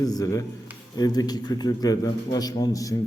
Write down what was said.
Sizlere evdeki kötülüklerden ulaşmanız için.